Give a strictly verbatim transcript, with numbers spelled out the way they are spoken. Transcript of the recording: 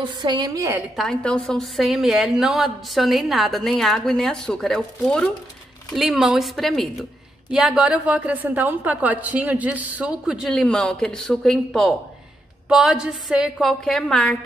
cem mililitros, tá? Então, são cem mililitros, não adicionei nada, nem água e nem açúcar, é o puro limão espremido. E agora eu vou acrescentar um pacotinho de suco de limão, aquele suco em pó. Pode ser qualquer marca.